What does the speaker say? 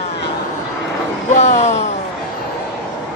Wow.